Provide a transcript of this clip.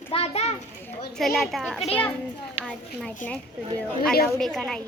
चला आता आपण आज माहित नाही व्हिडिओ अलाउड आहे का नाही.